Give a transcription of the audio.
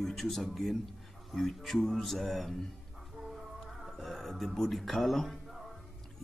You choose again, you choose the body color.